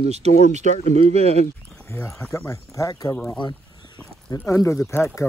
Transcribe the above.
The storm's starting to move in. Yeah, I got my pack cover on, and under the pack cover.